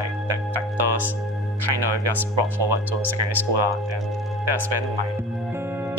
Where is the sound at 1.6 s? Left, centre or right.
Right.